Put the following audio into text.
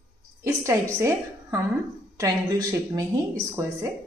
इस टाइप से हम ट्रायंगल शेप में ही इसको ऐसे।